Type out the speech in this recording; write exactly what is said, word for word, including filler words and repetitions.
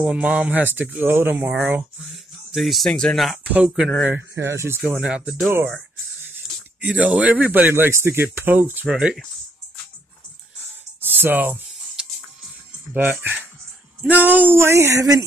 When mom has to go tomorrow, these things are not poking her as she's going out the door. You know, everybody likes to get poked, right? So, but no, I haven't.